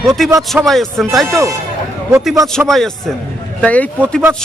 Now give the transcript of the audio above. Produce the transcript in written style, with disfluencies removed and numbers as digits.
প্রতিবাদ সভায় এসছেন, তাই তো? প্রতিবাদ সভায় এসছেন। তা এই প্রতিবাদ।